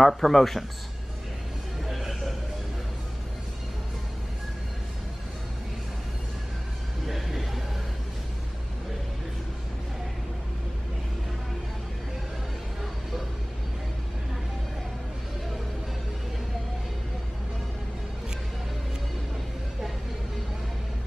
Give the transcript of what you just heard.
Our promotions.